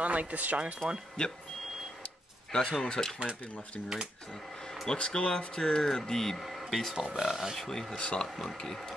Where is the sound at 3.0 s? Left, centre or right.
Centre.